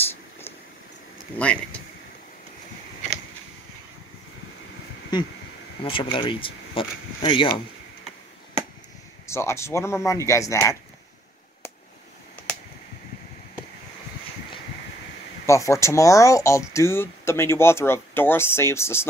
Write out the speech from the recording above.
Planet. I'm not sure what that reads, but there you go. So I just want to remind you guys that. But for tomorrow, I'll do the menu walkthrough of Dora Saves the Snow.